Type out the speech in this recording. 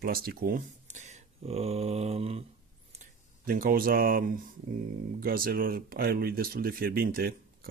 Plasticul. Din cauza gazelor aerului destul de fierbinte.